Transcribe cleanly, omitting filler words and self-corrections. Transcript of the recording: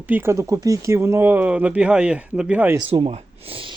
Копійка до копійки, воно набігає, набігає сума.